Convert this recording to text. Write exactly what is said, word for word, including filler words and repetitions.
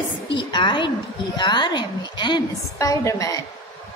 S P I D E R M A N, Spider-Man.